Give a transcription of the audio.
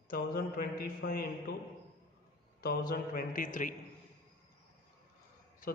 1025 into 1023. So.